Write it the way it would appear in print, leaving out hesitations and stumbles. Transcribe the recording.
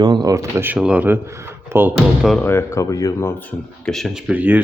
Artıq əşyaları, pal-paltar, ayaqqabı yığmaq üçün qəşəng bir yer.